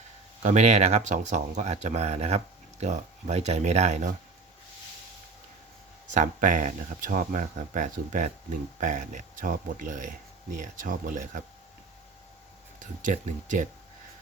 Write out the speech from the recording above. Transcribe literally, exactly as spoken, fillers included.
ก็ไม่แน่นะครับ สองสอง ก็อาจจะมานะครับ ก็ไว้ใจไม่ได้เนาะ สามแปด นะครับ ชอบมาก สามแปด ศูนย์แปด หนึ่งแปด เนี่ย ชอบหมดเลย เนี่ย ชอบหมดเลยครับ ศูนย์เจ็ด หนึ่งเจ็ด